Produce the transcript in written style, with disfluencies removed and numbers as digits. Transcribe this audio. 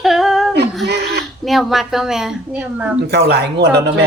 แนวมักเนาะแม่ แนวมัก มันเข้าหลายงวดแล้วนะแม่